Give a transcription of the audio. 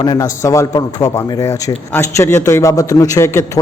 સવાલ પણ ઉઠવા પામી રહ્યા છે. આશ્ચર્ય તો એ બાબતનું છે કે થોડા